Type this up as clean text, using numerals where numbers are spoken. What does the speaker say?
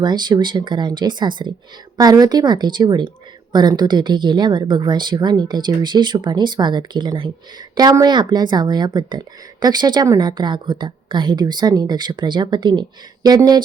भगवान शिवशंकरांचे सासरे, पार्वती मातेचे वडील. परंतु तेथे गेल्यावर भगवान शिवांनी त्याचे विशेष रूपाने स्वागत केलं नाही. त्यामुळे आपल्या जावयाबद्दल दक्षाच्या मनात राग होता. काही दिवसांनी दक्ष प्रजापतीने यज्ञाचे.